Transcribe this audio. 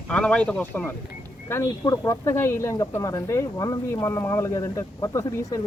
ఆనవాయితీగా వస్తున్నది. కానీ ఇప్పుడు కొత్తగా వీళ్ళు ఏం చెప్తున్నారంటే 1B మొన్న మామూలుగా ఏదంటే కొత్త రీసర్వే.